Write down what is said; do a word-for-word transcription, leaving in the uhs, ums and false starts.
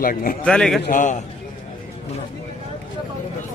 लागणार. झाले का? हा.